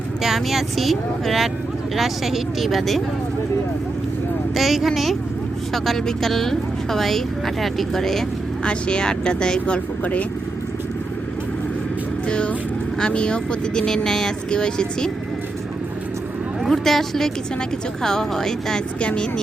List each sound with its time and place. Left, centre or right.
0.2 s speech: centre
4.5 s speech: centre
8.6 s speech: centre
12.3 s speech: left
16.6 s speech: centre
18.9 s speech: left